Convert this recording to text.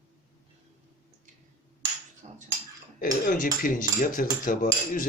Evet, önce pirinci yatırdık tabağa.